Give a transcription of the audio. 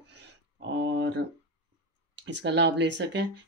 और इसका लाभ ले सकें।